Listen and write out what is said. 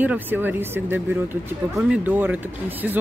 Ира все Лариса всегда берет, вот типа помидоры такие сезонные.